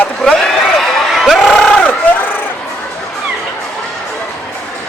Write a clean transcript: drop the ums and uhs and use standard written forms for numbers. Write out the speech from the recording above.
Brrr.